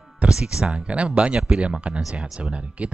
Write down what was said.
tersiksa karena banyak pilihan makanan sehat sebenarnya. Kita